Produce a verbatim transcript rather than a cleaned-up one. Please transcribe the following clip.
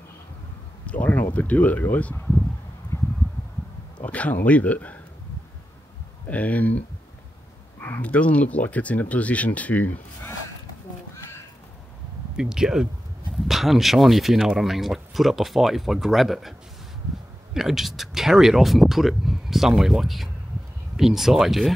I don't know what to do with it, guys. I can't leave it. And it doesn't look like it's in a position to get a punch on, if you know what I mean. Like put up a fight if I grab it. You know, just to carry it off and put it somewhere like inside, yeah?